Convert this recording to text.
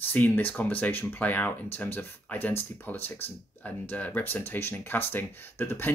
seen this conversation play out in terms of identity politics and representation in casting, that the